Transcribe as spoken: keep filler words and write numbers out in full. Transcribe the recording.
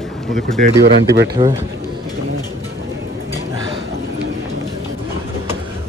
वो देखो डैडी और आंटी बैठे हुए।